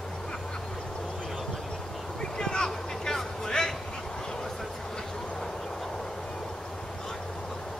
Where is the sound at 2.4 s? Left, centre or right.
Left.